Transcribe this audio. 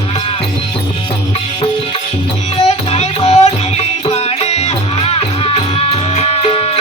સાહેબોની મળે.